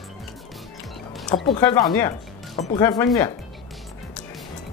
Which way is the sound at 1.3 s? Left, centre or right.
Centre.